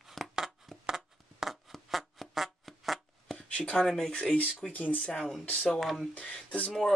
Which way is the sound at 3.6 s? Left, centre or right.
Left.